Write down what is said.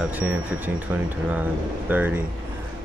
10, 15, 20, 25, 30.